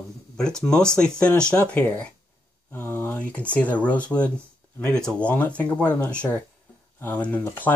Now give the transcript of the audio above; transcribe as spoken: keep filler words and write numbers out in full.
But it's mostly finished up here. Uh, you can see the rosewood, maybe it's a walnut fingerboard, I'm not sure. Um, and then the plywood.